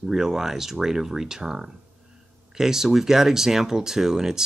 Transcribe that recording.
realized rate of return. Okay, so we've got example 2, and it's